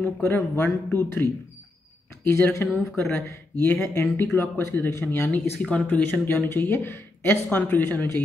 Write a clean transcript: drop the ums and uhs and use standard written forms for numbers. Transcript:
Move कर रहा है 1 2 3, इस डायरेक्शन में मूव कर रहा है। ये है एंटी क्लॉकवाइज की डायरेक्शन, यानी इसकी कॉन्फ़िगरेशन क्या होनी चाहिए, एस कॉन्फ़िगरेशन होनी चाहिए।